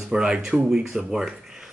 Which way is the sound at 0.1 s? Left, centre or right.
Centre.